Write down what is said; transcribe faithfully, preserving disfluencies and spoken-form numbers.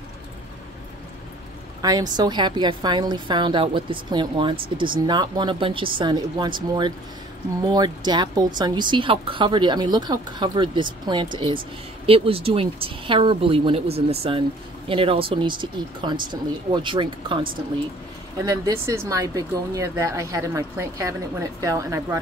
I am so happy I finally found out what this plant wants. It does not want a bunch of sun. It wants more, more dappled sun. You see how covered it, I mean, look how covered this plant is. It was doing terribly when it was in the sun, and it also needs to eat constantly or drink constantly. And then this is my begonia that I had in my plant cabinet when it fell, and I brought